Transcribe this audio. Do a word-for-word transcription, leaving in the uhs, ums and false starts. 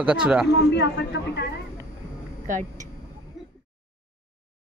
कचरा। कट।